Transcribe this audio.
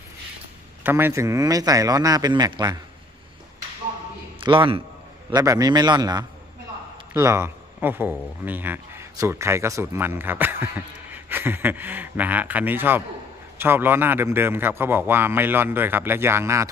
ทำไมถึงไม่ใส่ล้อหน้าเป็นแม็กล่ะ ร่อน แล้วแบบนี้ไม่ร่อนเหรอ ไม่ร่อน เหรอ โอ้โห นี่ฮะ สูตรใครก็สูตรมันครับ นะฮะ คันนี้ชอบล้อหน้าเดิมๆครับ เขาบอกว่าไม่ร่อนด้วยครับ และยางหน้า